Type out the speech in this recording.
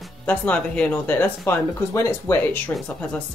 That's neither here nor there. That's fine, because when it's wet, it shrinks up, as I